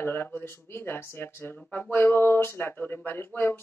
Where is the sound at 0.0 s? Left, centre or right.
Left.